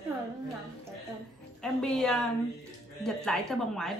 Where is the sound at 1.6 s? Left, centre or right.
Centre.